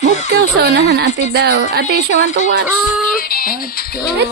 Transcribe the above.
Move ka sa unahan, ate daw. Ate, she want to watch.